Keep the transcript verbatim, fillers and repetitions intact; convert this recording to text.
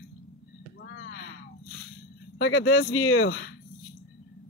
Wow. Look at this view.